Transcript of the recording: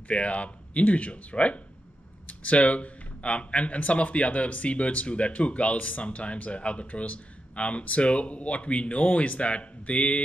their individuals, right? So, and some of the other seabirds do that too, gulls sometimes, albatross. So what we know is that they